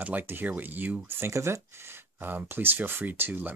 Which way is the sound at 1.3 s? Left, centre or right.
Right.